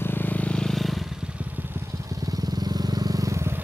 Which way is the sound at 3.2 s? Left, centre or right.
Right.